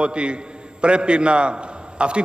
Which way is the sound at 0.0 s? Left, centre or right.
Right.